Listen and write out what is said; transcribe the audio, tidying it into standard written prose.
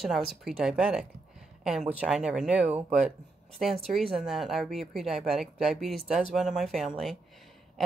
I was a pre-diabetic, and which I never knew, but stands to reason that I would be a pre-diabetic. Diabetes does run in my family.